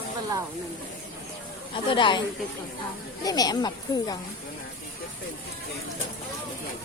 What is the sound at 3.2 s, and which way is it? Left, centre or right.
Speech, centre.